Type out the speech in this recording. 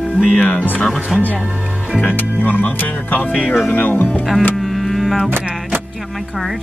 The Starbucks ones? Yeah. Okay. You want a mocha or coffee or vanilla? A mocha. Do you want my card?